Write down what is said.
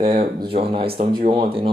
Os jornais estão de ontem, não.